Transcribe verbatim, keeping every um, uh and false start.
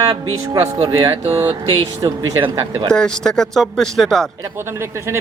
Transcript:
বিশ ক্রস করবে, হয়তো তেইশ চব্বিশ এরকম থাকতে পারে। তেইশ থেকে চব্বিশ লিটার। এটা প্রথম ল্যাকটেশনে।